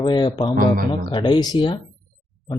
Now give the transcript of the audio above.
பாம்பாக்கணும். கடைசியாக.